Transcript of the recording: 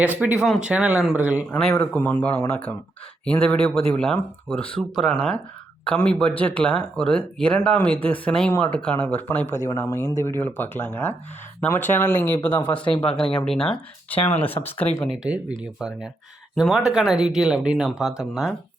SPD form channel நண்பர்கள் அனைவருக்கும் அன்பான வணக்கம். இந்த வீடியோ பதிவில் ஒரு சூப்பரான கம்மி பட்ஜெட்டில் ஒரு இரண்டாம் மீது சினை மாட்டுக்கான விற்பனை பதிவை நாம் இந்த வீடியோவில் பார்க்கலாங்க. நம்ம சேனல் நீங்கள் இப்போ தான் ஃபஸ்ட் டைம் பார்க்குறீங்க அப்படின்னா சேனலை சப்ஸ்கிரைப் பண்ணிவிட்டு வீடியோ பாருங்கள். இந்த மாட்டுக்கான டீட்டெயில் அப்படின்னு நம்ம பார்த்தோம்னா,